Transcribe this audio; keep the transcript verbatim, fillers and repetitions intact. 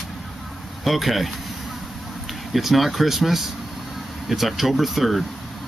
Okay. It's not Christmas. It's October third.